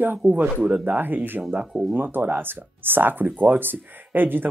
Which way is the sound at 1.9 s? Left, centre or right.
Right.